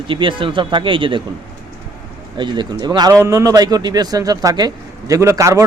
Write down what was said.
TPS sensor থাকে, এই যে দেখুন, এই যে দেখুন। এবং আরও অন্য অন্য বাইকেও টিপিএস সেন্সর থাকে, যেগুলো কার্বোরেটর।